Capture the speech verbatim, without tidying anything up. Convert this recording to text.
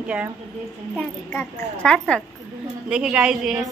क्या है? सार्थक। देखिए गाइस, ये है।